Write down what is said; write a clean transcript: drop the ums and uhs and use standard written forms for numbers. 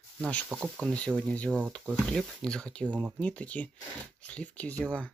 Наша покупка на сегодня. Взяла вот такой хлеб. Не захотела в Магнит идти. Сливки взяла.